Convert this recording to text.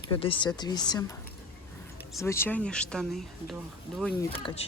58. Звичайні штани, двонітка.